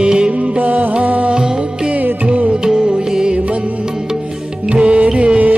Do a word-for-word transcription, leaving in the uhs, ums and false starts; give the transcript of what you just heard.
बहा के धो दो ये मन मेरे।